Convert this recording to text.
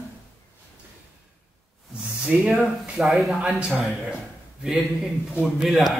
Sehr kleine Anteile werden in Promille.